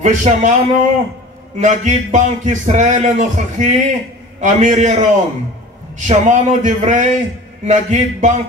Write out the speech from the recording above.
ושמענו נגיד בנק ישראל הנוכחי אמיר ירון. שמענו דברי נגיד בנק